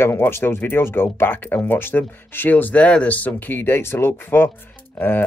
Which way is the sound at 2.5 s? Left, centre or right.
Left.